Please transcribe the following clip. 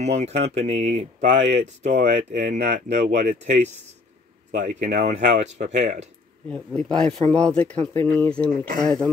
One company, buy it, store it, and not know what it tastes like, you know, and how it's prepared. Yeah, we buy from all the companies and we try them.